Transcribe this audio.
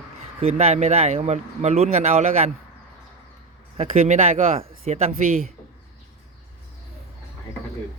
คืนได้ไม่ได้ก็มาลุ้นกันเอาแล้วกัน ถ้าคืนไม่ได้ก็เสียตังค์ฟรี ให้คันอื่น